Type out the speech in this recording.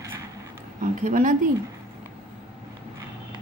आंखें बना दी।